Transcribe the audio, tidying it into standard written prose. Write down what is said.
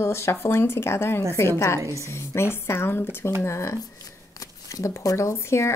Little shuffling together and create that amazing. Nice sound between the portals here.